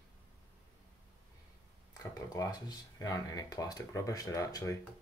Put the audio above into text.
A couple of glasses. They aren't any plastic rubbish, they're actually